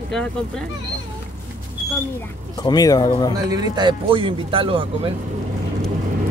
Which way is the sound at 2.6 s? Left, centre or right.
Centre.